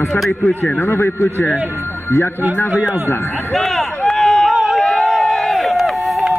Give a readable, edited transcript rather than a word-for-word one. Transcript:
Na starej płycie, na nowej płycie, jak i na wyjazdach.